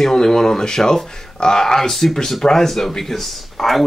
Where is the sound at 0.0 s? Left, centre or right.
Centre.